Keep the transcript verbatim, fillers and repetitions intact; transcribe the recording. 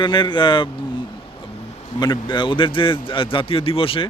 ইরানের আহ, উম, মানে আহ, ওদের যে জাতীয় দিবসে।